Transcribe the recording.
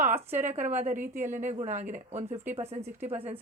ಆಶ್ಚರ್ಯಕರವಾದ ರೀತಿಯಲ್ಲೇ ಗುಣ ಆಗಿದೆ. ಒಂದು 50%, 60%.